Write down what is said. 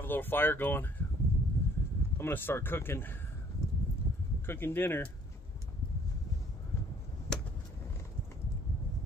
A little fire going. I'm gonna start cooking dinner.